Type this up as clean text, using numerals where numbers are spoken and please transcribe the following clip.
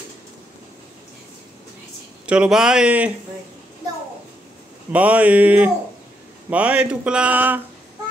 चलो bye bye bye टुकला।